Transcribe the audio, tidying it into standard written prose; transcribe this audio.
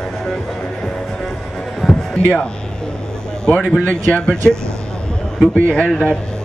India Bodybuilding Championship to be held at